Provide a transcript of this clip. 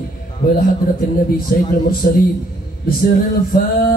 Wa ila hadratin Nabi Sayyidil Mursalin. Bisirril.